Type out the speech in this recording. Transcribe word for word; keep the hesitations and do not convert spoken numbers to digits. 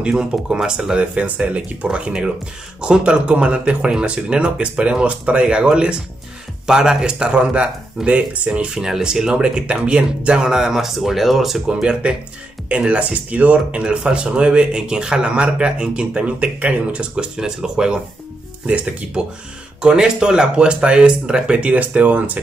Un poco más en la defensa del equipo rojinegro, junto al comandante Juan Ignacio Dinenno, que esperemos traiga goles para esta ronda de semifinales. Y el hombre que también ya no nada más es goleador, se convierte en el asistidor, en el falso nueve, en quien jala marca, en quien también te cambia muchas cuestiones en el juego de este equipo. Con esto la apuesta es repetir este once.